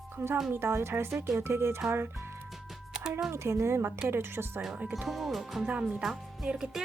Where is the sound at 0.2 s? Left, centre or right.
Right.